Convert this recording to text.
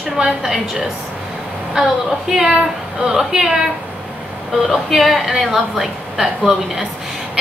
With, I just add a little here, a little here, a little here, and I love like that glowiness.